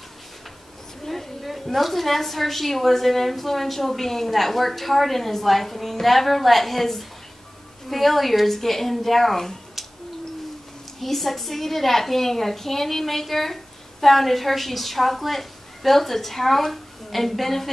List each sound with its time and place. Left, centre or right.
1.0 s a woman's voice: centre
11.0 s a woman's voice: centre